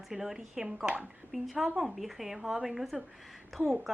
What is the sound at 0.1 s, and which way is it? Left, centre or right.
A woman's voice, centre.